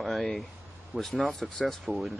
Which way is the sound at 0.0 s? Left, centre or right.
Centre.